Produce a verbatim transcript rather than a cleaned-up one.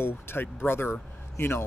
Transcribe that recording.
type brother, you know.